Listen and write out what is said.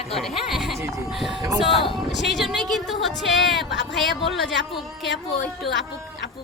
করে, হ্যাঁ। জি জি। এবং সো সেই জন্যই কিন্তু হচ্ছে ভাইয়া বললো যে আপু কে আপু একটু আপু আপু।